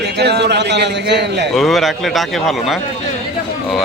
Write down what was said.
ওইভাবে রাখলে ডাকে ভালো না? ও।